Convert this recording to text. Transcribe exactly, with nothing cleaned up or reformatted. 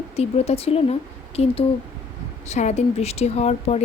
তীব্রতা ছিল না, কিন্তু সারাদিন বৃষ্টি হওয়ার পরে।